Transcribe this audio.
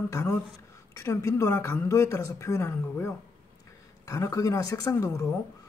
단어 출현 빈도나 강도에 따라서 표현하는 거고요. 단어 크기나 색상 등으로.